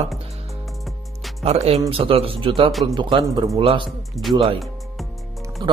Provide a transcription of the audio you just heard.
RM 100 juta peruntukan bermula Julai.